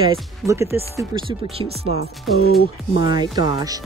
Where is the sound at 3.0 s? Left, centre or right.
Centre.